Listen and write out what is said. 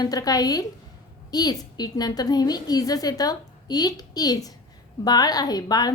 नंतर काय येईल? Is. It नंतर नेहमी इजच येतं. It is. बाळ आहे. बाळ.